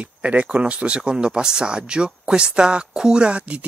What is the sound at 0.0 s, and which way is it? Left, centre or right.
Speech, right.